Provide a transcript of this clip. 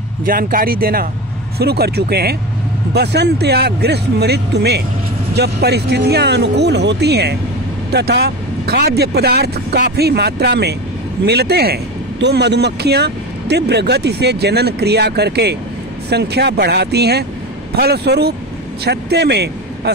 जानकारी देना शुरू कर चुके हैं। बसंत या ग्रीष्म ऋतु में जब परिस्थितियां अनुकूल होती हैं तथा खाद्य पदार्थ काफ़ी मात्रा में मिलते हैं तो मधुमक्खियां तीव्र गति से जनन क्रिया करके संख्या बढ़ाती हैं। फलस्वरूप छत्ते में।